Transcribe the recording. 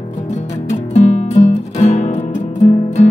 (no speech)